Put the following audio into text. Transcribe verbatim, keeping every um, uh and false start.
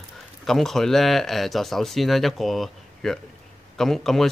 咁佢咧誒就首先咧一個藥，咁咁佢。